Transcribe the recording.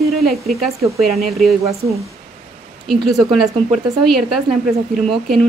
Hidroeléctricas que operan el río Iguazú. Incluso con las compuertas abiertas, la empresa afirmó que en un